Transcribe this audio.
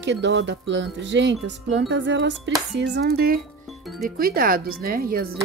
Que dó da planta. Gente, as plantas, elas precisam de cuidados, né? E às